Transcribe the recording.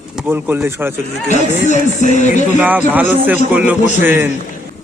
গোল করলে সরাসরি জিতে যাবে, কিন্তু না, ভালো সেভ করলো হোসেন।